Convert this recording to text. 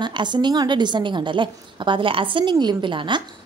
Ascending ഉണ്ട്, descending ഉണ്ട് അല്ലേ? അപ്പോൾ അതിലെ അസെൻഡിങ് ലിംബിലാണ്.